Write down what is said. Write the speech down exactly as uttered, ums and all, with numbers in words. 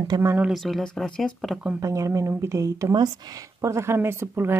Antemano les doy las gracias por acompañarme en un videito más, por dejarme su pulgar.